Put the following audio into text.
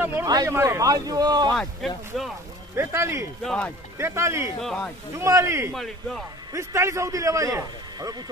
મોડું થઈ જાય મારે. 5 42, 43, 44, 45 સુધી લેવાય. હવે પૂછો.